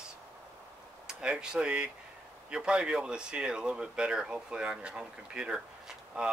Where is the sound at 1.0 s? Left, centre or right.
Centre.